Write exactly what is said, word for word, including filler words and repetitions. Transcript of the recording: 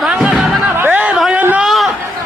এই ভাঙেন না।